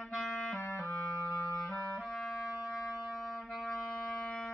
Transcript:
(no speech)